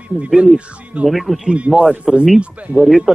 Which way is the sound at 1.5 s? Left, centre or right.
Right.